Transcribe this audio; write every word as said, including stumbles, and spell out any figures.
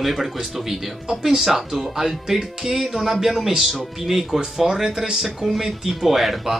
Per questo video. Ho pensato al perché non abbiano messo Pineco e Forretress come tipo erba.